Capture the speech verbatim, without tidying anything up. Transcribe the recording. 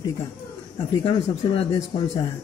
Africa. Africa में सबसे बड़ा देश कौन सा है?